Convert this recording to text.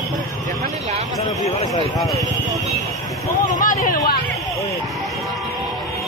ꯏꯆꯥꯅꯨꯄꯤ ꯃꯥꯅ ꯁꯥꯔꯤ ꯐꯥꯈ꯭ꯔꯦ꯫ ꯑꯣ, ꯃꯃꯥꯗꯤ ꯍꯦꯟꯅ ꯋꯥꯡꯉꯦ꯫